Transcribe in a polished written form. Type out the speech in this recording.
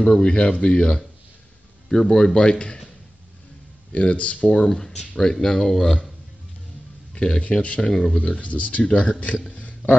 We have the Beer Boy bike in its form right now. Okay, I can't shine it over there because it's too dark. All